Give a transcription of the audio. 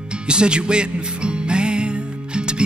You said you're waiting for a man to be.